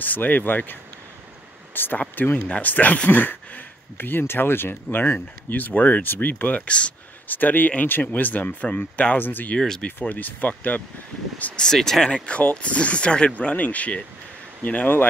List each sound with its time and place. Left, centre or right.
0.0 s speech: left
1.7 s a sound: left
2.1 s speech: left
9.5 s speech: centre
9.8 s speech: left
11.6 s speech: centre
12.3 s speech: left